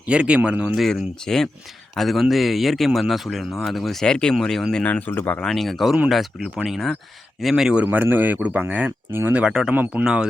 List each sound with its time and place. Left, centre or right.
0.0 s a man's voice: centre
0.8 s speech: centre
4.7 s speech: centre
5.4 s a man's voice: centre
7.8 s a man's voice: right; by 9.7 s centre
9.7 s speech: right
10.0 s a man's voice: centre